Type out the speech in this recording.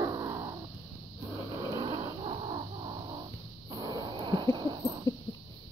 (no speech)